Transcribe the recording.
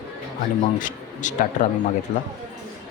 आणि मग स्टार्टर आम्ही मागितला.